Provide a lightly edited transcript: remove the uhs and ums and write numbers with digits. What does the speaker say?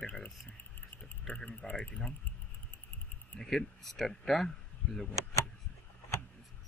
দেখা যাচ্ছে। স্টারটাকে আমি বাড়াই দিলাম। দেখেন স্টারটা লোগো।